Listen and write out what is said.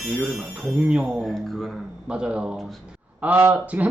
동료를 만들어야 돼요. 동료. 네, 그거는 맞아요. 좋습니다. 아, 지금.